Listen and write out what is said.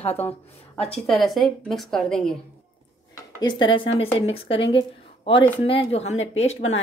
हाथों अच्छी तरह से मिक्स कर देंगे। इस तरह से हम इसे मिक्स करेंगे और इसमें जो हमने पेस्ट बनाया।